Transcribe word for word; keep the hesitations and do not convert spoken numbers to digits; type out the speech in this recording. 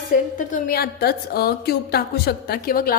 असेल तर तुम्ही आत्ताच क्यूब टाकू शकता किंवा ग्लास.